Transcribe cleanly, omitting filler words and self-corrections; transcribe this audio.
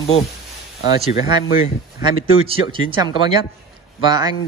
Lambo chỉ với 24 triệu 900 các bác nhé. Và anh.